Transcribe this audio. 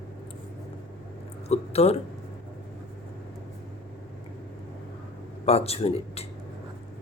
Uttar 5 minute.